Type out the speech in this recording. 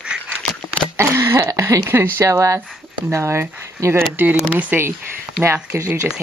Are you going to show us? No. You've got a dirty, messy mouth because you just